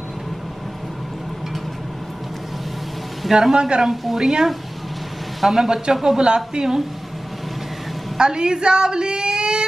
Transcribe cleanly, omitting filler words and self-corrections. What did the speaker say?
गर्मा गर्म पूरियां। अब मैं बच्चों को बुलाती हूँ। अलीजा, अवलीन।